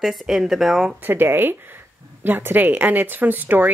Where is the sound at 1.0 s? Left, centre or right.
Right.